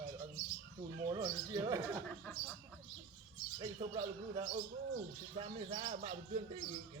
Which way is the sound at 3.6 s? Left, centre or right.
Right.